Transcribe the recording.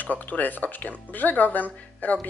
Które jest oczkiem brzegowym, robi.